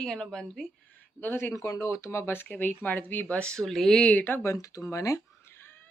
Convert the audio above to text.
ಏನೋ ಬಂದ್ವಿ, ದೋಸೆ ತಿನ್ಕೊಂಡು ತುಂಬ ಬಸ್ಗೆ ವೆಯ್ಟ್ ಮಾಡಿದ್ವಿ. ಬಸ್ಸು ಲೇಟಾಗಿ ಬಂತು ತುಂಬಾ.